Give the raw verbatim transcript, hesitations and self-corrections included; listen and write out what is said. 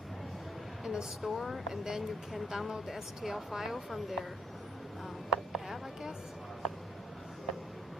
In the store, and then you can download the S T L file from their um, app, I guess.